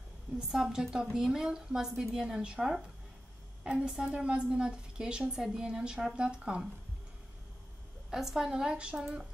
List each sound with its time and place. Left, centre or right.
0.5 s a woman's voice: centre
8.1 s a woman's voice: centre